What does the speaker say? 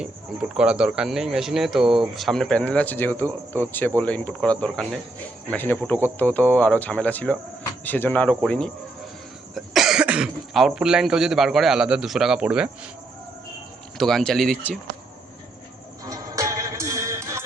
Input করার দরকার নেই মেশিনে। তো সামনে প্যানেল আছে যেহেতু, তো হচ্ছে বললে ইনপুট করার দরকার নেই। মেশিনে ফুটো করতে হতো, আরও ঝামেলা ছিল, সেজন্য আরও করিনি। আউটপুট লাইন কেউ যদি বার করে আলাদা 200 টাকা পড়বে। তো গান চালিয়ে দিচ্ছি।